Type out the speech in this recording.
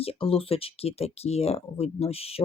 Лусочки такі, видно, що.